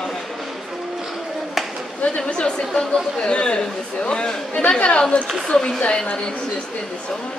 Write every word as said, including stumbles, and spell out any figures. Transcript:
だってむしろセカンドとかやらせるんですよ。え、だからあの基礎みたいな練習してんでしょ。